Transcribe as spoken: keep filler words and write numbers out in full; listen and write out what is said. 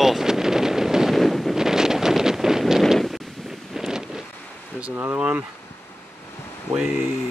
There's another one way.